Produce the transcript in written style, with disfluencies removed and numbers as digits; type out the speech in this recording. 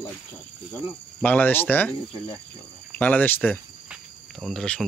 বাংলাদেশ থেকে, চলে আসছে ওরা। বাংলাদেশ থেকে। তো বন্ধুরা।